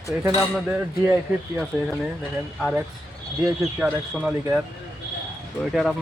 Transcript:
তো এখানে আপনাদের DI 50 আছে, এখানে দেখেন RX DI 50 RX সোনালিকার। তো এটার।